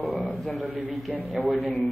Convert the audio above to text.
Generally we can avoid in.